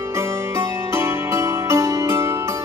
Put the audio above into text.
(no speech)